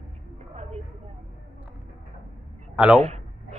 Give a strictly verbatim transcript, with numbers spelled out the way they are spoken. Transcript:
Alo.